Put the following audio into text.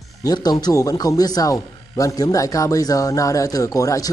Nhiếp tông chủ vẫn không biết sao, Đoàn Kiếm đại ca bây giờ là đệ tử của đại trưởng.